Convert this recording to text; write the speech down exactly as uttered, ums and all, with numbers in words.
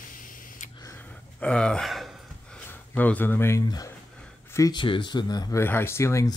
Uh, those are the main features, and the very high ceilings.